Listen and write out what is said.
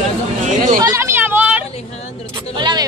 Hola, mi amor. Hola, bebé.